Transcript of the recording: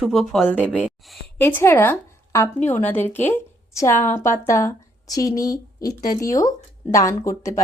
শুভ ফল দেবে। এছাড়া আপনি ওনাদেরকে চা পাতা, চিনি ইত্যাদিও দান করতে পারেন।